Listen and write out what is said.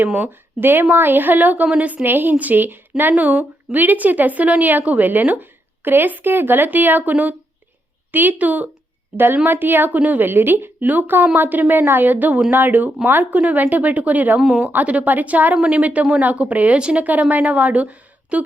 దేమా ఇహలోకమును స్నేహించి నన్ను విడిచి తెస్సలోనియాకు వెళ్ళెను. క్రేస్కే గలతీయాకును, తీతు దల్మతియాకును వెళ్ళిరి. లూకా మాత్రమే నా యొద్ద ఉన్నాడు. మార్కును వెంటబెట్టుకుని రమ్ము, అతడు పరిచారము నిమిత్తము నాకు ప్రయోజనకరమైన వాడు.